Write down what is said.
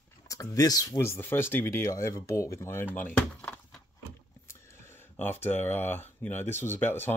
This was the first DVD I ever bought with my own money. After, you know, this was about the time.